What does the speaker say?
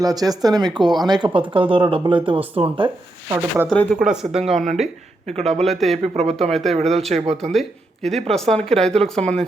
ఇలా చేస్తేనే మీకు అనేక పథకాల ద్వారా డబ్బులు అయితే వస్తూ ఉంటాయి. కాబట్టి ప్రతి రైతు కూడా సిద్ధంగా ఉండండి. మీకు డబ్బులు అయితే ఏపీ ప్రభుత్వం అయితే విడుదల చేయబోతుంది. ఇది ప్రస్తుతానికి రైతులకు సంబంధించి.